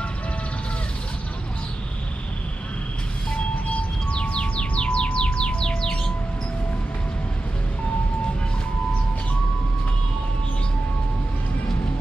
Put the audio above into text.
(no speech)